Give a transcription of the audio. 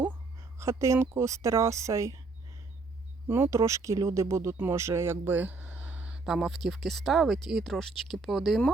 Хатинку з терасою. Ну, трошки люди будуть, може, якби там автівки ставити і трошечки.